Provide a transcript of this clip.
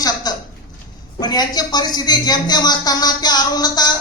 शकतं. पण यांची परिस्थिती जेमतेम असताना त्या अरुणता.